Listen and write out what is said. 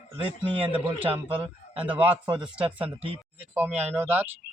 With me and the Bull Temple and the walk for the steps and the people. Is it for me? I know that.